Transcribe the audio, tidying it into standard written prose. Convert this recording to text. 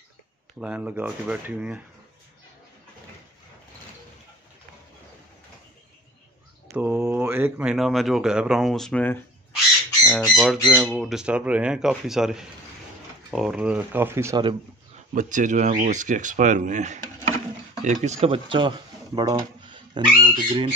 Line लगा के बैठी हुई हैं। तो एक महीना मैं जो गायब रहा हूँ उसमें बर्ड जो हैं वो डिस्टर्ब रहे हैं काफ़ी सारे, और काफ़ी सारे बच्चे जो हैं वो इसके एक्सपायर हुए हैं। एक इसका बच्चा बड़ा यानी वो तो ग्रीन।